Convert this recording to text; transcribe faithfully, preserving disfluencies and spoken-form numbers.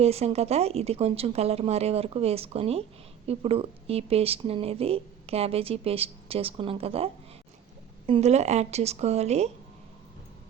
వేసాం కదా, ఇది కొంచెం కలర్ మారే వరకు వేసుకొని ఇప్పుడు ఈ పేస్ట్ అనేది క్యాబేజీ పేస్ట్ చేసుకున్నాం కదా, ఇందులో యాడ్ చేసుకోవాలి.